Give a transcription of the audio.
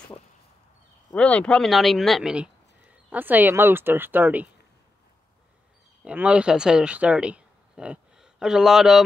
Really, probably not even that many. I'd say at most there's 30. At most, I'd say there's 30. So, there's a lot of